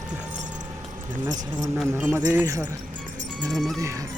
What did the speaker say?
यांना सर्वांना नर्मदे हर, नर्मदे हर.